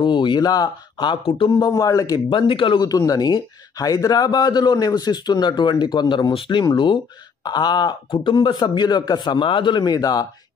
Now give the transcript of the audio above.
ఇలా ఆ కుటుంబం వాళ్ళకి ఇబ్బంది కలుగుతుందని హైదరాబాదులో నివసిస్తున్నటువంటి కొందరు ముస్లింలు ఆ కుటుంబ సభ్యుల యొక్క సమాధుల మీద